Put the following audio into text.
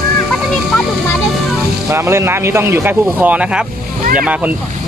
ก็จะมีปลาดุกมาด้วย เวลามาเล่นน้ำนี้ต้องอยู่ใกล้ผู้ปกครองนะครับ อย่ามาคน